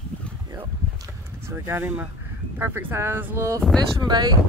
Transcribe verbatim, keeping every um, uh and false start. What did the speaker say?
Yep. So we got him a perfect size little fishing bait.